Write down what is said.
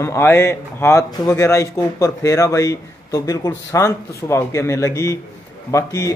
हम आए, हाथ वगैरह इसको ऊपर फेरा भाई, तो बिल्कुल शांत स्वभाव की हमें लगी। बाकी।